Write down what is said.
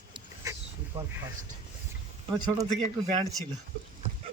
Super fast. আমার ছোট থেকে একটু ব্যান্ড ছিল।